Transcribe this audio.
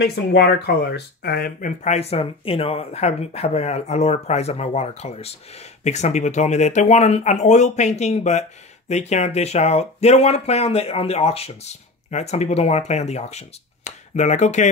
Make some watercolors and price them, you know, having a lower price on my watercolors. Because some people told me that they want an oil painting, but they can't dish out. They don't want to play on the auctions, right? Some people don't want to play on the auctions. They're like, okay,